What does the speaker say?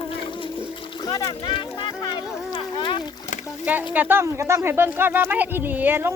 ก็ดำหน้ามาถ่ายรูปค่ะ ก็ต้องให้เบิ่งก่อนว่ามาเฮ็ดอีหลีลง